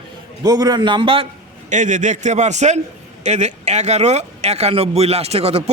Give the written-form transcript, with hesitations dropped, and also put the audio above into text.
বগুড়ার নাম্বার এই যে দেখতে পারছেন, এই যে 1191 লাস্টে কত?